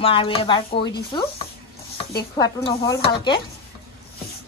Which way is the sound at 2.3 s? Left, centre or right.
Centre.